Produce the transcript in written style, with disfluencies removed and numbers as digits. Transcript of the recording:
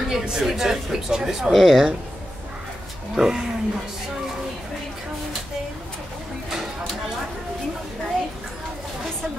You can do two clips on this one. Yeah. Wow, you've got so many pretty colours there. Look at all the colours. I like the pink, babe.